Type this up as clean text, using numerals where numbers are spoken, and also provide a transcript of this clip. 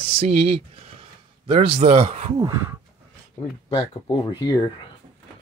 See, there's the, whew, let me back up over here.